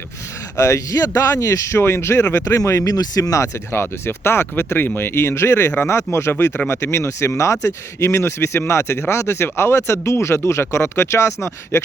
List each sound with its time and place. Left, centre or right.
0.5 s speech: left
1.8 s speech: left
2.8 s speech: left
3.7 s speech: left